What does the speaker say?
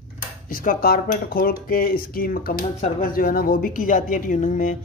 इसका कारपेट खोल के इसकी मुकम्मल सर्विस जो है ना वो भी की जाती है ट्यूनिंग में।